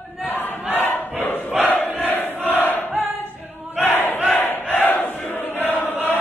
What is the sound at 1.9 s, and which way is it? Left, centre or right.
Crowd, left.